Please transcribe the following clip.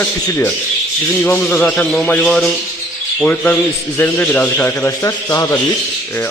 Küçülüyor. Bizim yuvamız da zaten normal yuvaların boyutlarının üzerinde birazcık arkadaşlar. Daha da büyük.